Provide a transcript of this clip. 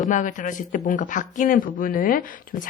음악을 들으실 때 뭔가 바뀌는 부분을 좀.